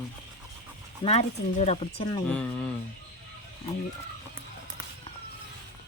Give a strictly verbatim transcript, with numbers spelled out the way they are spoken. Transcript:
నారిచింది చూడు అప్పుడు చిన్నవి. ఉమ్, ఉమ్. అవి.